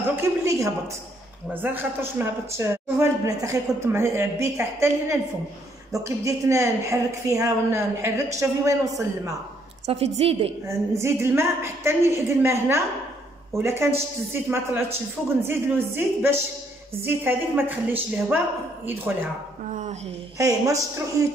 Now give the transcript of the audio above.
درك يولي يهبط، مازال خاطرش ما هبطش. شوفوا البنات أخي كنت عبيتها حتى لهنا الفم، دوك بديت نحرك فيها ونحرك، شوفي وين وصل الماء. صافي تزيدي، نزيد الماء حتى يلحق الماء هنا، ولا كان شفت الزيت ما طلعتش الفوق نزيد له الزيت باش الزيت هذيك ما تخليش الهواء يدخلها. هي ماش تروحي.